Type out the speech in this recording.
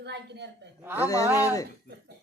ஆமா. இரு, இரு, இரு.